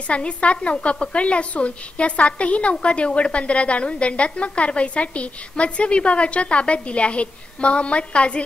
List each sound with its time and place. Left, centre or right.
0.1 s a woman's voice: left